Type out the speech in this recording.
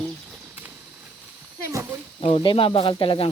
Oh, dai mabakal talagang.